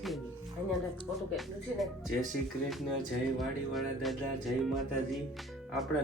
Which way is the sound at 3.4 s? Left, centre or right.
Centre.